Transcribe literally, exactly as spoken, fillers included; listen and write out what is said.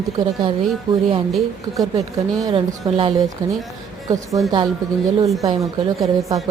కూర కర్రీ పూరి అండి. కుక్కర్ పెట్టుకొని రెండు స్పూన్లు ఆయిల్ వేసుకొని ఒక స్పూన్ తాలింపు గింజలు, ఉల్లిపాయ ముక్కలు, కరివేపాకు.